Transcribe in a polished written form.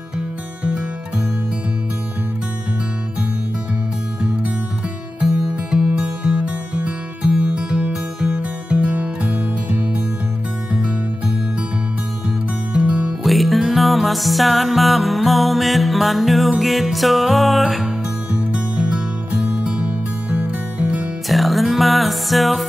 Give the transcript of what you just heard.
Waiting on my sign, my moment, my new guitar. Telling myself.